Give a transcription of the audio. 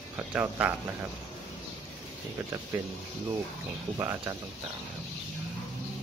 พระเจ้าตากนะครับ นี่ก็จะเป็นรูปของครูบาอาจารย์ต่างๆนะครับ